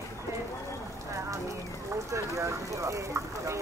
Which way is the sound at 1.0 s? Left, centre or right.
Right.